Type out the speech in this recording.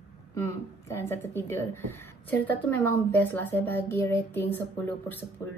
Kan saya tertidur. Cerita tu memang best lah, saya bagi rating 10/10.